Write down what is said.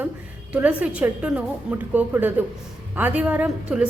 తులసి చెట్టును ముట్టుకోకూడదు. ఆదివారం తులసి.